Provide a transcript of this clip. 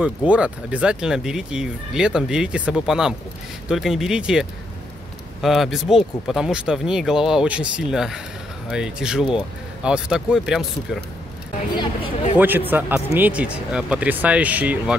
Город, обязательно берите и летом берите с собой панамку. Только не берите бейсболку, потому что в ней голова очень сильно тяжело. А вот в такой прям супер. Хочется отметить потрясающий